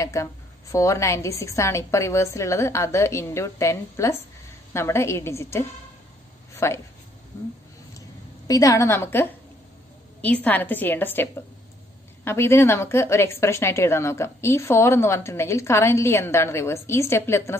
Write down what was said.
ആക്കാം? 496 ആണ് ഇപ്പൊ റിവേഴ്സിലുള്ളത്. അത് ഇൻറ്റു 10 പ്ലസ് നമ്മുടെ ഈ ഡിജിറ്റ് 5. അപ്പൊ ഇതാണ് നമുക്ക് ഈ സ്ഥാനത്ത് ചെയ്യേണ്ട സ്റ്റെപ്പ്. അപ്പൊ ഇതിനെ നമുക്ക് ഒരു എക്സ്പ്രഷൻ ആയിട്ട് എഴുതാൻ നോക്കാം. ഈ 4 എന്ന് പറഞ്ഞിട്ടുണ്ടെങ്കിൽ കറന്റ്ലി എന്താണ് റിവേഴ്സ്, ഈ സ്റ്റെപ്പിൽ എത്തുന്ന